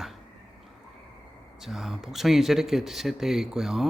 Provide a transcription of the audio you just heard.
자, 복층이 저렇게 되어 있고요.